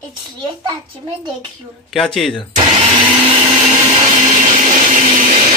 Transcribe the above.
इसलिए ताकि मैं देख लूं। क्या चीज?